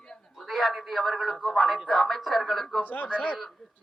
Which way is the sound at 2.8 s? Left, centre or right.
Left.